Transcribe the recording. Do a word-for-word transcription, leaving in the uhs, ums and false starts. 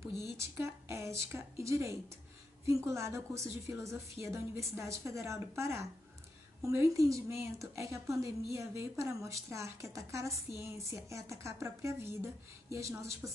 Política, Ética e Direito, vinculada ao curso de Filosofia da Universidade Federal do Pará. O meu entendimento é que a pandemia veio para mostrar que atacar a ciência é atacar a própria vida e as nossas possibilidades.